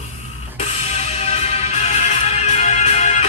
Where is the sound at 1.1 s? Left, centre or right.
Centre.